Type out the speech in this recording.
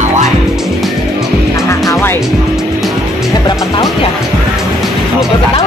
Awai. Awai. Berapa tahun ya? Berapa tahun?